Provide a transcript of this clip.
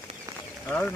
அதாவது.